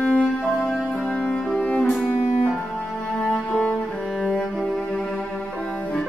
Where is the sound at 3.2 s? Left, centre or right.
Centre.